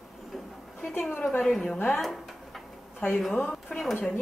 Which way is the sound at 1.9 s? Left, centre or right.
Centre.